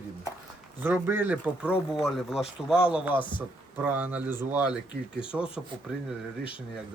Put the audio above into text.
Зробили, попробували, влаштувало вас, проаналізували кількість осипу, прийняли рішення, як.